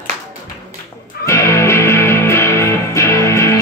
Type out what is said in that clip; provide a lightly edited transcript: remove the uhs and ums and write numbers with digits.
(no speech)